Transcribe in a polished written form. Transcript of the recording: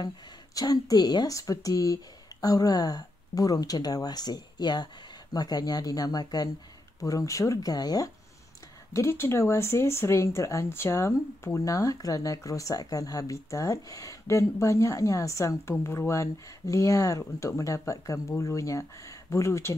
Cantik ya, seperti aura burung cendrawasih ya. Makanya dinamakan burung syurga ya. Jadi cendrawasih sering terancam punah kerana kerosakan habitat dan banyaknya sang pemburuan liar untuk mendapatkan bulunya. Bulu.